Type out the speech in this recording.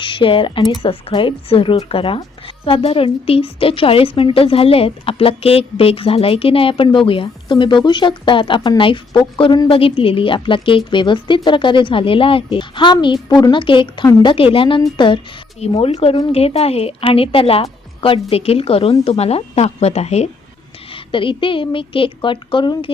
Share आणि subscribe जरूर करा. साधारण 30 ते 40 मिनटं झाले आहेत. आपला केक बेक झाला आहे की नाही आपण बघूया. तुम्ही बघू शकतात, आपण नाईफ पोक करून बघितलेली, आपला केक व्यवस्थित प्रकारे झालेला आहे. हा मी पूर्ण केक थंड केल्यानंतर डिमोल्ड करून घेत आहे आणि त्याला कट देखील करून तुम्हाला दाखवत आहे. तर इथे मी केक कट करून.